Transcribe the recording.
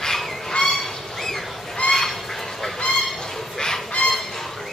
(no speech)